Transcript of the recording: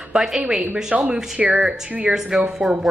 But anyway, Michelle moved here 2 years ago for work.